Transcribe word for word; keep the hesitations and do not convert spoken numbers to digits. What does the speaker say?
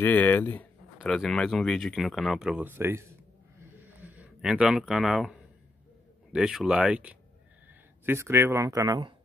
G L, trazendo mais um vídeo aqui no canal pra vocês. Entra no canal, deixa o like, se inscreva lá no canal.